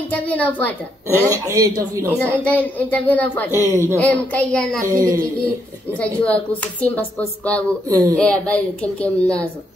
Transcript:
Interview inayofuata. Interview inayofuata. Interview inayofuata. Inayofuata. Mkaija na PDTV mtajua kuhusu Simba Sports Club. Habari kemkem mnazo.